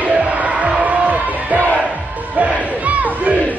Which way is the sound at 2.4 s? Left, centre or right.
Right.